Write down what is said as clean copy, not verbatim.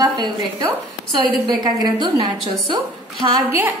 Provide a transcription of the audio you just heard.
Favourite. So ಇದಕ್ಕೆ ಬೇಕಾಗಿರೋದು ನ್ಯಾಚೋಸು. ಹಾಗೆ.